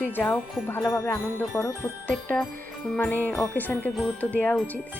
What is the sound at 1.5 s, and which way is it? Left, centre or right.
Jingle bell, left.